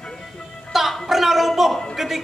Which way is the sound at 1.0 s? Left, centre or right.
Centre.